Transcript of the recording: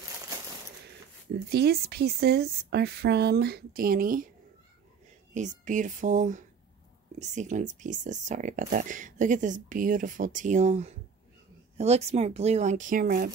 These pieces are from Danny. These beautiful sequins pieces. Sorry about that. Look at this beautiful teal. It looks more blue on camera.